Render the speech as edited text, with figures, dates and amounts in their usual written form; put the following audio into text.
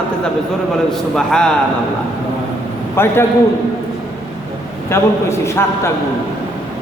যাবে। জোরে বলেন সুবহানাল্লাহ। কয়টা গুণ? কেমন কইছি? 7টা গুণ।